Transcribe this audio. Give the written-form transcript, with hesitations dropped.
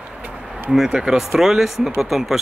Мы так расстроились, но потом пошли.